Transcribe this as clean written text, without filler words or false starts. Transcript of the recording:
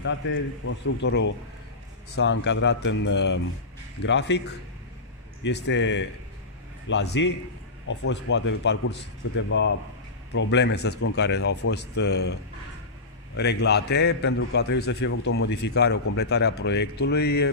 Constructorul s-a încadrat în grafic, este la zi, au fost poate pe parcurs câteva probleme, să spun, care au fost reglate, pentru că a trebuit să fie făcută o modificare, o completare a proiectului.